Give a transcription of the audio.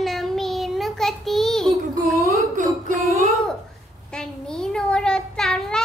ಮೀನು ಕತಿ. ಕುಕ್ಕು ಕುಕ್ಕು. ತಣ್ಣಿ ನೋಡೋ.